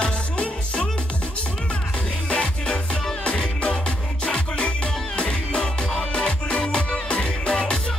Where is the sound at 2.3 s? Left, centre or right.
Left.